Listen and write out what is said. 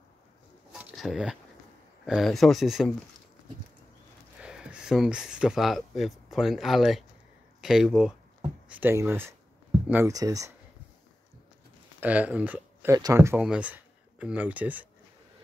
So yeah, sorted some stuff out with putting alley, cable, stainless, motors, and transformers and motors.